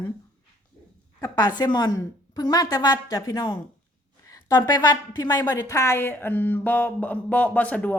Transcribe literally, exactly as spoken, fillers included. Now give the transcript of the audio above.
กับปลาแซลมอนเพิ่งมาแต่วัดจ้ะพี่น้อง ตอนไปวัดพี่ไม่บ่ได้ถ่ายอันบ่บ่บ่บ่สะดวก